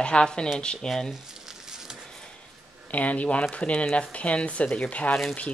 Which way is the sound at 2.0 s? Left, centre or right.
Centre.